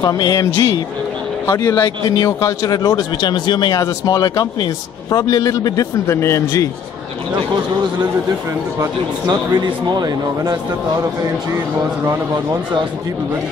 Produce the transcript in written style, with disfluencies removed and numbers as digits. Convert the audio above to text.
From AMG, how do you like the new culture at Lotus, which I'm assuming as a smaller company is probably a little bit different than AMG? Yeah, of course, Lotus is a little bit different, but it's not really smaller, you know. When I stepped out of AMG, it was around about 1,000 people working.